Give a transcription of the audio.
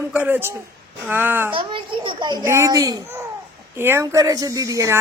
કરે છે. હા. તમે કીધું કઈ. દીદી એમ કરે છે, દીદી. અને.